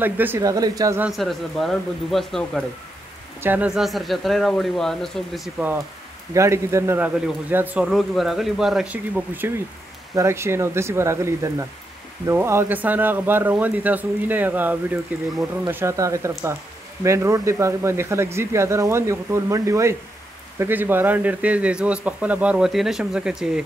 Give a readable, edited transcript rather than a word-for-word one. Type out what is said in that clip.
خلک داسې راغلي چا ځان سره د باران بندوبست نه و کړی، چا نه ځان سره چترۍ راوړې وه، نه څوک داسې په ګاډي کې دننه راغلي، خو زیات سورلو کې به راغلي، بار رکشې کې به کوز شوي د رکشې نه، داسې به راغلي دننه. نو هغه کسان هغه بار روان دي، تاسو وینئ هغه ویډیو کې د موټرو نه شاته هغې طرف ته مین روډ دی، په هغې باندې خلک ځي، پیاده روان دي، خو ټول منډې وایي ځکه چې باران ډېر تیز دی. زه اوس په خپله بار وتی نه شم ځکه چې.